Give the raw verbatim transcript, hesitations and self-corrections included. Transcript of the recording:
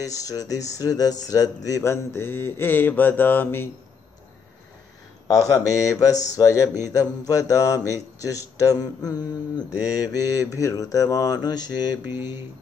श्रुतिश्रुतस्रद्विवन्दे वदामि। अहमेव स्वयमिदं वदामि जुष्टं देवेभिरुतमानुषेभिः।